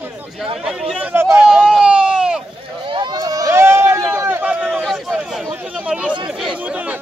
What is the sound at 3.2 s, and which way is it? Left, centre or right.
Run, right.